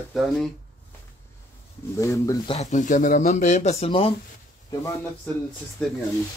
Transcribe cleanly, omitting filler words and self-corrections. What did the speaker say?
الثاني مبين بالتحت من الكاميرا ما مبين، بس المهم كمان نفس ال system يعني.